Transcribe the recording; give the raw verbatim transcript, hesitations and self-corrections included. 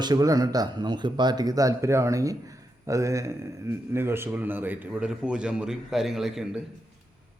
Negotiable ആണ് കേട്ടോ. നമുക്ക് പാർട്ടിക്ക് താല്പര്യമാണെങ്കിൽ അത് നെഗോഷ്യബിൾ ആണ് റേറ്റ്. ഇവിടെ ഒരു പൂജാമുറിയും കാര്യങ്ങളൊക്കെ ഉണ്ട്.